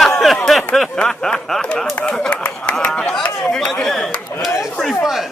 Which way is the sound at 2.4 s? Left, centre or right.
Left.